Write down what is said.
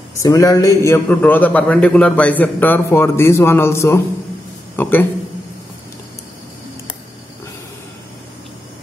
Similarly, you have to draw the perpendicular bisector for this one also. Okay.